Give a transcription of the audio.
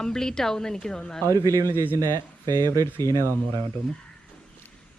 Complete ആവുമെന്ന് എനിക്ക് തോന്നാറ്. ആ ഒരു ഫിലിമിൽ ചേച്ചീന്റെ ഫേവറേറ്റ് സീൻ ഏതാണെന്ന് പറയാൻ പറ്റുമോ?